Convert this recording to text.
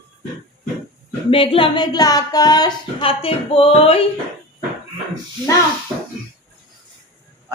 মেঘলা মেঘলা আকাশ, হাতে বই না।